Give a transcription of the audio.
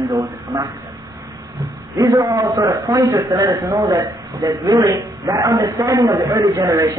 Those that come after them. These are all sort of pointers to let us know that really that understanding of the early generation.